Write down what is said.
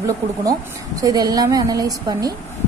எவ்வளோ கொடுக்கணும். ஸோ இது எல்லாமே அனலைஸ் பண்ணி.